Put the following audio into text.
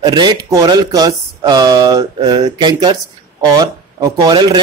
Red coral cankers और coral.